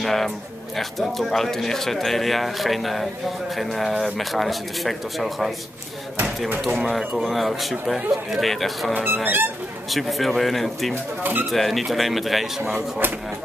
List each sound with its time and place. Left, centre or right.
0.0 s speech: centre
6.6 s speech: centre
7.2 s speech: centre
8.9 s speech: right
9.8 s speech: centre